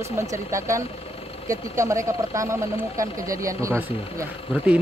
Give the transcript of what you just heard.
Menceritakan ketika mereka pertama menemukan kejadian ini. Lokasi. Ya. Berarti.